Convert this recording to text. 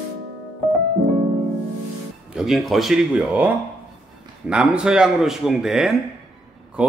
여긴 거실이고요. 남서향으로 시공된